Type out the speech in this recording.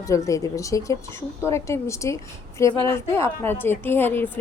জল দিয়ে দেবেন। সেই ক্ষেত্রে সুন্দর একটা মিষ্টি ফ্লেভার আসবে, আপনার যে তিহারির।